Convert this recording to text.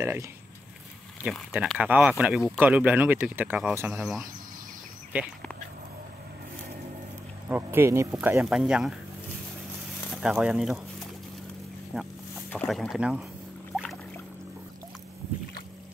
Tak ada lagi. Jom kita nak karau. Aku nak pergi buka dulu belah tu, lepas tu kita karau sama-sama. Okey. Okey, ni pukat yang panjang. Nak karau yang ni dulu. Tengok apakah yang kena.